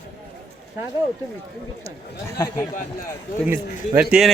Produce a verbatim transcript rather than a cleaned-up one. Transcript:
सांगा हो तुम्ही, तुम्हीच सांगा. तुम्ही बरं ते.